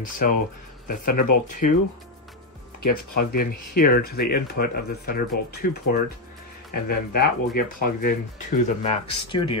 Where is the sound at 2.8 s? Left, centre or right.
Left.